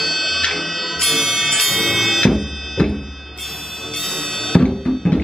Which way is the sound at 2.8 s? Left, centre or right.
Left.